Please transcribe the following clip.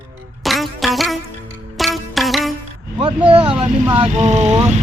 వడ్లే అవన్నీ మాకు.